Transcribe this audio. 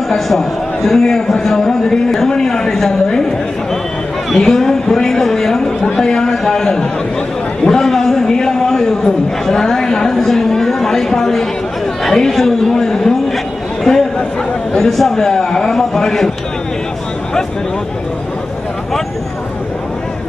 கஷ்டம், சிறுநீரக பிரச்சனை வரும். திடீர்னு ஜெர்மனி நாட்டை சார்ந்தவை. மிகவும் குறைந்த உயரம், குட்டையான கால்கள், உடல்வாகு நீளமாக இருக்கும். சில நேரம் நடந்து செல்லும் போது மலைப்பாதை ரயில் செல்வது போல இருக்கும். பெருசா அப்படி அகலமா பரவி இருக்கும்.